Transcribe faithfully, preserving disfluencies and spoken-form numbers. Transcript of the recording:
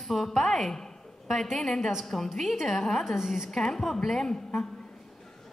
Vorbei. Bei denen das kommt wieder, das ist kein Problem.